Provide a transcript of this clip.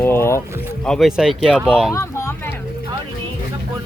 เอาไปใส่แจ่วบอง หอมๆ เลย เอาดีๆ ก็คน